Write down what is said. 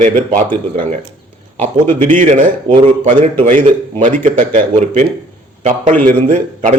பேர் பார்த்துட்டு இருக்கிறாங்க. அப்போது திடீரென ஒரு 18 வயது மதிக்கத்தக்க ஒரு பெண் கப்பலிலிருந்து கடலில்.